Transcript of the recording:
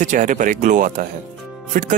चेहरे पर एक ग्लो आता है। फिटकरी।